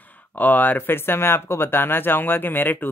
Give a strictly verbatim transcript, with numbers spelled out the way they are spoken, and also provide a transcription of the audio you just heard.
और फिर से मैं आपको बताना चाहूँगा कि मेरे टू।